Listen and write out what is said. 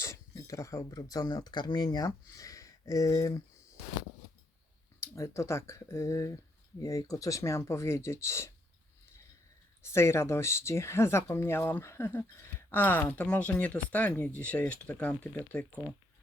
Trochę ubrudzony od karmienia. To tak, jejku, coś miałam powiedzieć z tej radości. Zapomniałam. A, to może nie dostanie dzisiaj jeszcze tego antybiotyku.